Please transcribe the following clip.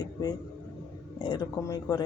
দেখবে, এরকমই করে।